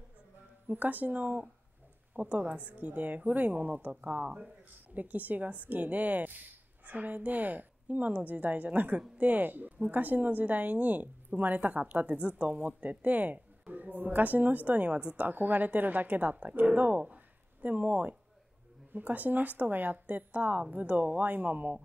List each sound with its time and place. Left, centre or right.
0.7 s a woman's voice: right
17.1 s a sound: right
18.9 s a woman's voice: right